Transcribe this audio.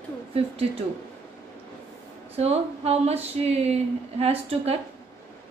52. So how much she has to cut?